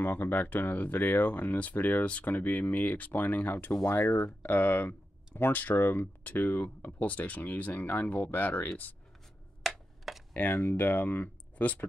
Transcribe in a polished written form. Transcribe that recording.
Welcome back to another video, and this video is going to be me explaining how to wire a horn strobe to a pull station using 9-volt batteries. And for this